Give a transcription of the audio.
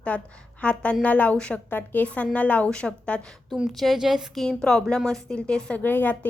हातांना लावू शकतात, केसांना लावू शकतात. तुमचे जे स्किन प्रॉब्लेम असतील ते सगळे ह्या.